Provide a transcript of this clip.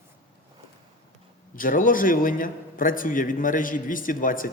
Джерело живлення працює від мережі 220.